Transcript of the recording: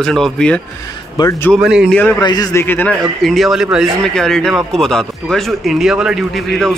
Of भी है। But जो मैंने इंडिया में प्राइसेस देखे थे ना, अब इंडिया वाले प्राइसेस में क्या रेट है मैं आपको बताता हूँ। तो गाइस जो इंडिया वाला ड्यूटी फ्री था।